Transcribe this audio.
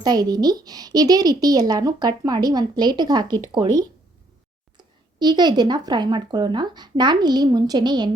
ಇದ್ದೀನಿ. ಇದೇ ರೀತಿ ಎಲ್ಲನೂ ಕಟ್ ಮಾಡಿ ಒಂದು ಪ್ಲೇಟಿಗೆ ಹಾಕಿಟ್ಕೊಳ್ಳಿ. ಈಗ ಇದನ್ನು ಫ್ರೈ ಮಾಡ್ಕೊಳ್ಳೋಣ. ನಾನಿಲ್ಲಿ ಮುಂಚೆನೇ ಎಣ್ಣೆ.